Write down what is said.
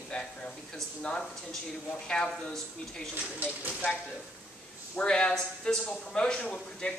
Background because the non-potentiated won't have those mutations that make it effective. Whereas physical promotion would predict